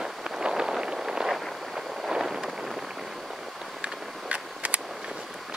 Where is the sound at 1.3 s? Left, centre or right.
Centre.